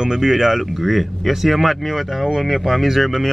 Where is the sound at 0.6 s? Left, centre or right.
Centre.